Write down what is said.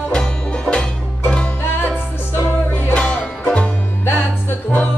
That's the story of, that's the glory.